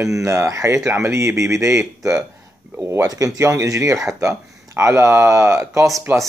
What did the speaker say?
من حياتي العملية ببداية وقت كنت young engineer حتى على cost plus.